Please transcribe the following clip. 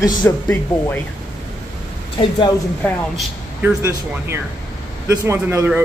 This is a big boy. 10,000 pounds. Here's this one here. This one's another